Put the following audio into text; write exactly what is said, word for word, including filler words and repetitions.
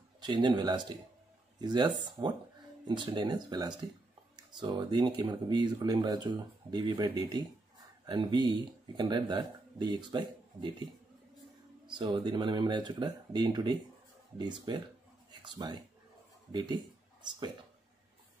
Change in velocity is as what? Instantaneous velocity. So దీనికి మనకు v is equal ఏం రాయొచ్చు? Dv by dt, and v you can write that dx by dt. So దీన్ని మనం ఏం రాయొచ్చు ఇక్కడ? D into d, d square x by dt square.